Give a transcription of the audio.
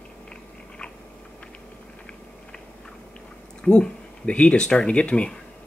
Ooh, the heat is starting to get to me.